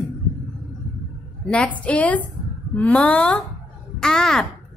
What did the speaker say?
Next is M, app.